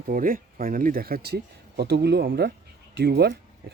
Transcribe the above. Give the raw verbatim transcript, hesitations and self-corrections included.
পরে ফাইনালি দেখাচ্ছি কতগুলো আমরা টিউবার।